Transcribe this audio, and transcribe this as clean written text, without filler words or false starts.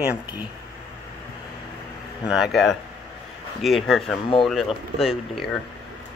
Empty. And I gotta get her some more little food there.